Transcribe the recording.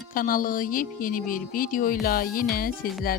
Kanalı yepyeni bir videoyla yine sizler.